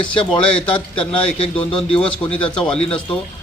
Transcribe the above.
च्या बॉळ्या येतात, त्यांना एक एक दोन दोन दिवस कोणी त्याचा वाली नसतो.